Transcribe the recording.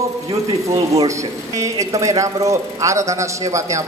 Beautiful worship. एकदमै राम्रो आराधना सेवा त्यहाँ।